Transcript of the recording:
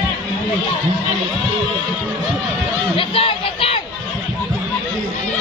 Yes, sir! Yes, sir!